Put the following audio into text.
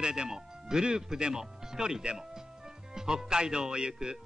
れでもグループでも一人でも、北海道を行く。